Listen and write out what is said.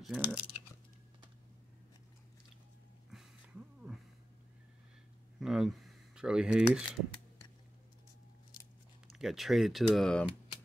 Charlie Hayes got traded to the